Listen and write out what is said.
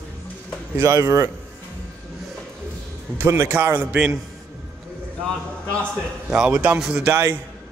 He's over it. I'm putting the car in the bin. Done. Dust it. We're done for the day.